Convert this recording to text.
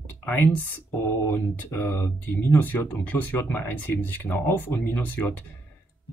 1 und die minus j und plus j mal 1 heben sich genau auf und minus j.